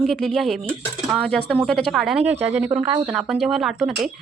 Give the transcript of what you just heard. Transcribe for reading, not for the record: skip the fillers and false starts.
घेतलेली आहे मी. जास्त मोठ्या त्याच्या काड्या नाही घ्यायच्या, जेणेकरून काय होतं ना, आपण जेव्हा लाटतो ना ते.